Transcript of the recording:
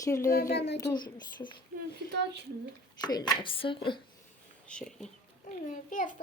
Kirli Ben açayım. Dur sür. Benimki daha kirli. Şöyle yapsak. Şöyle. Anne biraz.